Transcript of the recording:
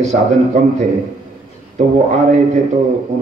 साधन कम थे, तो वो आ रहे थे, तो।